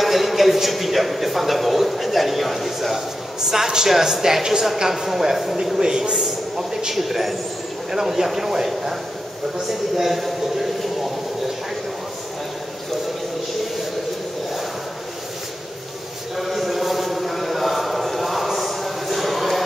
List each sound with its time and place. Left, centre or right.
0.0 s a man's voice: centre
3.3 s a woman's voice: centre
5.8 s a woman's voice: centre
16.3 s a sound: centre